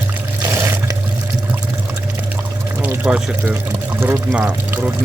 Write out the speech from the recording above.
Ну, ви бачите, брудна.